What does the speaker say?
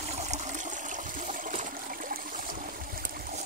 (no speech)